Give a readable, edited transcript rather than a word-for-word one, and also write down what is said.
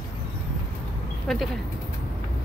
สวัสดีค่ะ